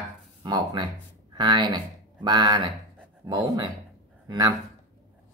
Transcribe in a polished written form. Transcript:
1 này, 2 này, 3 này, 4 này, 5.